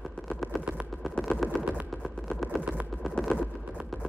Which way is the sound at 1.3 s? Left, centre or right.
Centre.